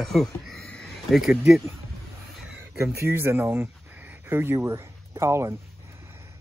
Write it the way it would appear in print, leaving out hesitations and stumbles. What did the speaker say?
So it could get confusing on who you were calling.